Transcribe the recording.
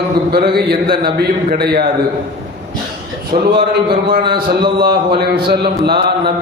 பிறகு எந்த நபியும் கிடையாது. சொல்வார்கள் பெருமானார் ஸல்லல்லாஹு அலைஹி வஸல்லம், லா நபி.